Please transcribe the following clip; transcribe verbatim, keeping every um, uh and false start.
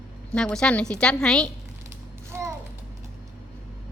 นักบ่ซั่นนี่สิจัดให้